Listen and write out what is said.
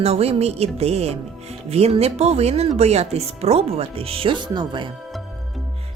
Новими ідеями. Він не повинен боятись спробувати щось нове.